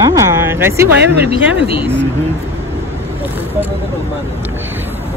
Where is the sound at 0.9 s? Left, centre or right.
Right.